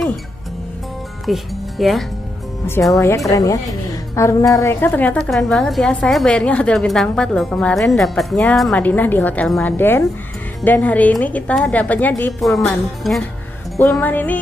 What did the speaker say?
Ih, ya. Masya Allah ya, keren ya. Aruna Reka ternyata keren banget ya. Saya bayarnya hotel bintang 4 loh. Kemarin dapatnya Madinah di Hotel Maden, dan hari ini kita dapatnya di Pullman ya. Pullman ini